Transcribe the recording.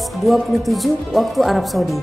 27 waktu Arab Saudi.